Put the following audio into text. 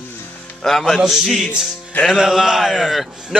I'm a cheat and a liar.